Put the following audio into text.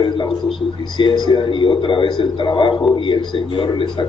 La autosuficiencia y otra vez el trabajo, y el Señor les ha